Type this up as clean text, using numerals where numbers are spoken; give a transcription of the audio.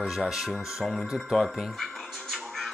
Eu já achei um som muito top, hein?